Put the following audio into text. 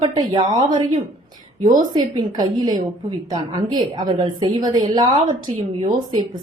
யாவரையும் யோசேப்பின் கையிலே ஒப்புவித்தான். அங்கே அவர்கள் செய்வதை எல்லாவற்றையும் யோசேப்பு.